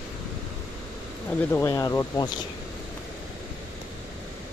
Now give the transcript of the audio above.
अभी देखो यहाँ रोड पहुँच गए।